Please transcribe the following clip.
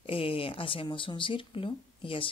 Hacemos un círculo y